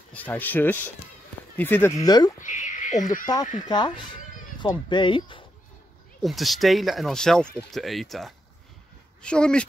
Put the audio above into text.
Dat is haar zus. Die vindt het leuk om de paprika's van Babe om te stelen en dan zelf op te eten. Sorry, Miss.